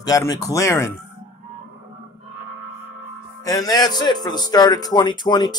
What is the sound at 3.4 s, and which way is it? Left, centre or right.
Speech, centre.